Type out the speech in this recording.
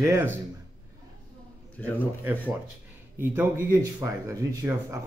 Milésima é forte. Então o que que a gente faz? A gente